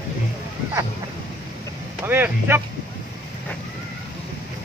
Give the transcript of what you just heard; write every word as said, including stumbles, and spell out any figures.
Amir, siap.